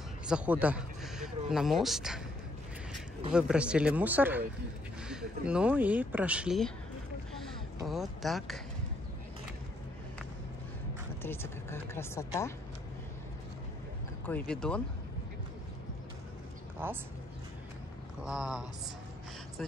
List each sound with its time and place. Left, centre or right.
0.3 s speech: centre
3.3 s speech: centre
11.2 s speech: centre
14.2 s speech: centre
16.8 s speech: centre
18.2 s speech: centre